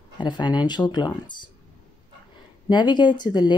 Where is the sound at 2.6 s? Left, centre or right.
Centre.